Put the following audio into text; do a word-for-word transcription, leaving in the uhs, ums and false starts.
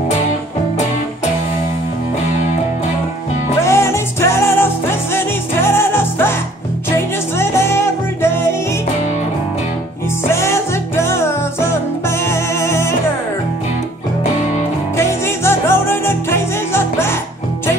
Well, he's telling us this and he's telling us that. Changes it every day. He says it doesn't matter. Casey's a donut and Casey's a bat.